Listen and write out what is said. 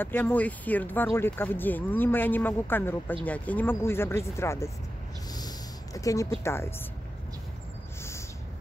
Прямой эфир, два ролика в день. Я не могу камеру поднять, я не могу изобразить радость. Как я не пытаюсь.